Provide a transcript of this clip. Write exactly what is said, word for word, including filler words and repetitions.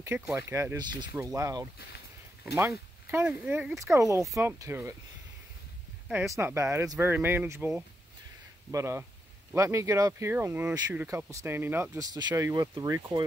Kick like that, it's just real loud. But mine kind of, it's got a little thump to it. Hey, it's not bad. It's very manageable. But uh, let me get up here. I'm gonna shoot a couple standing up just to show you what the recoil